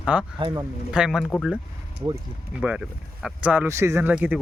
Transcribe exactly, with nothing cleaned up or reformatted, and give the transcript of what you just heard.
हा? हायमान. थायमान कुठलं? वडकी. बरं बरं. आता चालू सीझनला किती?